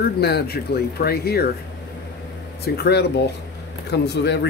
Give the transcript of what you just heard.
Magic Leap right here. It's incredible. Comes with every.